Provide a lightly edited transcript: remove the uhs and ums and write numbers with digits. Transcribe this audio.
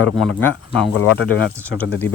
வணக்கங்க. நான் உங்கள் வாட்டர் டிவைனர் தீப.